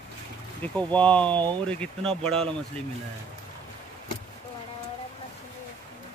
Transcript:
देखो वाह, और एक इतना बड़ा वाला मछली मिला है। बड़ा बड़ा मछली।